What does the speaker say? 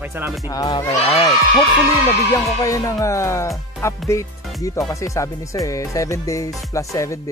Okay, salamat din po. Okay, alright. Hopefully, mabigyan ko kayo ng update dito kasi sabi ni Sir, eh, 7 days plus 7 days.